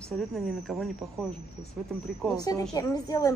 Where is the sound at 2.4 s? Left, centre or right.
Centre.